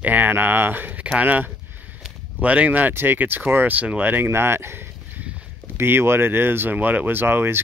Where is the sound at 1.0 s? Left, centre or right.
Right.